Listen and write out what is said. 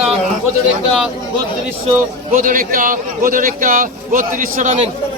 32 টাকা, 3200, 32 টাকা, 32 টাকা, 3200 টানেন।